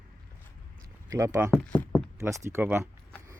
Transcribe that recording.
Klapa plastikowa.